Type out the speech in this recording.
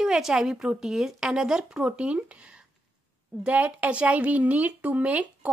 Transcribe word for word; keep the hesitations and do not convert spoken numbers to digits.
H I V protease, another protein that H I V need to make.